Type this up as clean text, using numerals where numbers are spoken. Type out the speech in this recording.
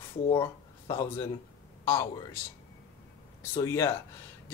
4,000 hours. So yeah,